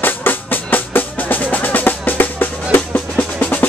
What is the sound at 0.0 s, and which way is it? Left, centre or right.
Drum, left.